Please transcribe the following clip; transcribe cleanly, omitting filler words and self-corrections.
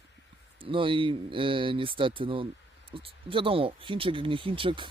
No i niestety, no wiadomo, Chińczyk jak nie Chińczyk.